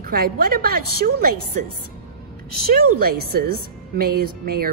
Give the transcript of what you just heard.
Cried, "What about shoelaces?" Shoelaces, Mayor